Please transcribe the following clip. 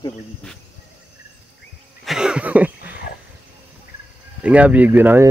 Inga bi gbe na.